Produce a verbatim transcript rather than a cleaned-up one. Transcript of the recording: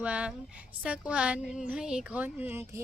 หวังสักวันให้คนที่